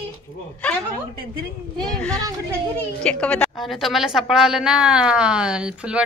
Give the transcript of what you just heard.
ᱪᱮᱫ ᱠᱚ ᱢᱮᱛᱟᱜᱼᱟ? ᱟᱨ ᱱᱤᱛᱚᱜ ᱢᱟᱞᱮ ᱥᱟᱯᱲᱟᱣ ᱞᱮᱱᱟ ᱯᱷᱩᱞᱣᱟ᱾